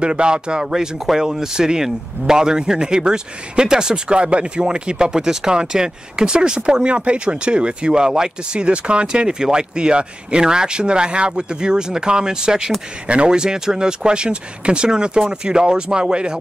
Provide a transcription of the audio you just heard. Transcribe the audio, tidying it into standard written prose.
Bit about raising quail in the city and bothering your neighbors. Hit that subscribe button if you want to keep up with this content. Consider supporting me on Patreon too if you like to see this content, if you like the interaction that I have with the viewers in the comments section and always answering those questions. Consider throwing a few dollars my way to help.